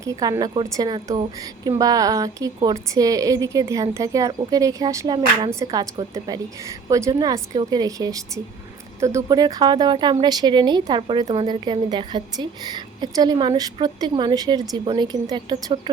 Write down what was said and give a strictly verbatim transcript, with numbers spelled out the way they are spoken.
কি কান্না করছে না তো, কিংবা কি করছে, এইদিকে ধ্যান থাকে। আর ওকে রেখে আসলে আমি আরামসে কাজ করতে পারি, ওই জন্য আজকে ওকে রেখে এসেছি। তো দুপুরের খাওয়া দাওয়াটা আমরা সেরে নিই, তারপরে তোমাদেরকে আমি দেখাচ্ছি। অ্যাকচুয়ালি মানুষ, প্রত্যেক মানুষের জীবনে কিন্তু একটা ছোট্ট।